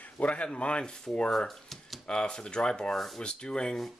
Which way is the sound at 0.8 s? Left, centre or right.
Centre.